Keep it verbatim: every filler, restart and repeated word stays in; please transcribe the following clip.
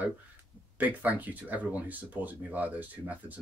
Big thank you to everyone who supported me via those two methods.